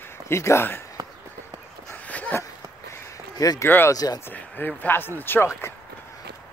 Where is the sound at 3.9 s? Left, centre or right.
Left.